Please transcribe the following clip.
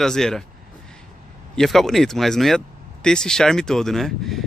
Traseira. Ia ficar bonito, mas não ia ter esse charme todo, né?